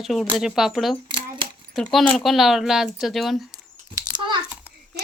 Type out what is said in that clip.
उडदाचे पापड. तर कोणाला कोणाला आवडलं आजचं जेवण?